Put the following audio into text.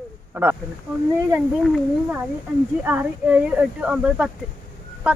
1 2 3 4 5 6 7 8 9 10.